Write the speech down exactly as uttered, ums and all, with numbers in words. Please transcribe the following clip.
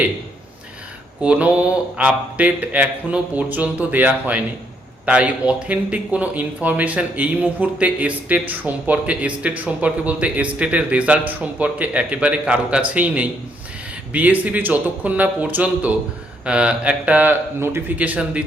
কোনো আপডেট এখনো পর্যন্ত দেয়া হয়নি, তাই অথেন্টিক কোনো ইনফরমেশন এই মুহূর্তে এস্টেট সম্পর্কে, এস্টেট সম্পর্কে বলতে এস্টেটের রেজাল্ট সম্পর্কে একেবারে কারো কাছেই নেই। বিএসইবি যতক্ষণ না পর্যন্ত একটা নোটিফিকেশান।